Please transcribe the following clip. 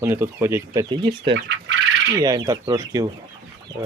Вони тут ходять пити їсти. І я їм так трошки.